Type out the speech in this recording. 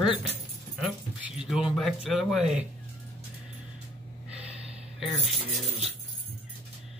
Oh, she's going back the other way. There she is.